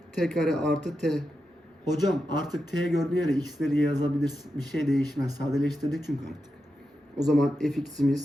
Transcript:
T kare artı t. Hocam artık t gördüğün yere x'leri yazabilirsin. Bir şey değişmez. Sadeleştirdik çünkü artık. O zaman fx'imiz.